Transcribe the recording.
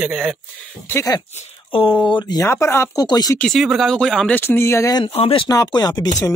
गया है, ठीक है। और यहाँ पर आपको किसी भी प्रकार का कोई आर्मरेस्ट नहीं दिया गया है, आर्मरेस्ट ना आपको यहाँ पे बीच में।